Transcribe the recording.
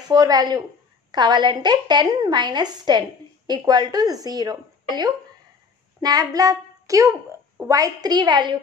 4 value కావాలంటే 10 minus 10 equal to 0 value. Nabla cube y3 value.